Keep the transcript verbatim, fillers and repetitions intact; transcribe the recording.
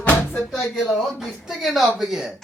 Set ആക്കിയല്ലോ. Gift ഒക്കെ ഉണ്ടോ അപ്പയ്ക്ക്?